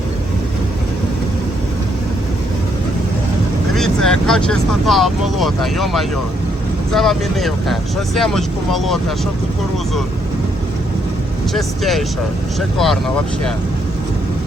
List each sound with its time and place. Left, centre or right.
3.8 s speech: centre
11.5 s speech: centre